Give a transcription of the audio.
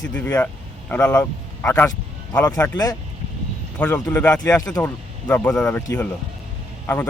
2 বিঘা। আমরা আল্লাহ আকাশ ভালো থাকলে ফসল তুলে বেচলে আসলে তখন বোঝা যাবে কি হলো। এখন।